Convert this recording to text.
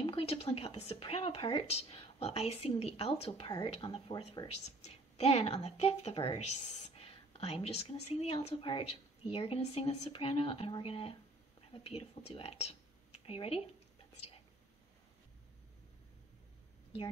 I'm going to plunk out the soprano part while I sing the alto part on the fourth verse. Then on the fifth verse, I'm just going to sing the alto part, you're going to sing the soprano, and we're going to have a beautiful duet. Are you ready? Let's do it. You're